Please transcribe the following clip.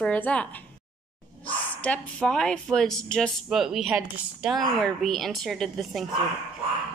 For that. Step 5 was just what we had just done, where we inserted the thing through.